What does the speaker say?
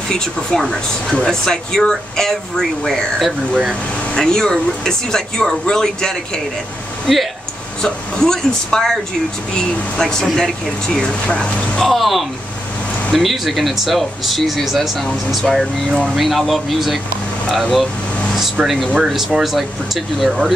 Future performers. Correct. It's like you're everywhere. Everywhere. And it seems like you are really dedicated. Yeah. So who inspired you to be like so dedicated to your craft? The music in itself, as cheesy as that sounds, inspired me, you know what I mean? I love music. I love spreading the word. As far as like particular artists,